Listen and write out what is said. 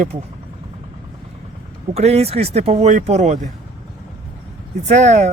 Української степової породи. І це